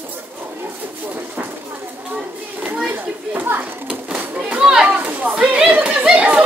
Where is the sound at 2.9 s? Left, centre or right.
Right.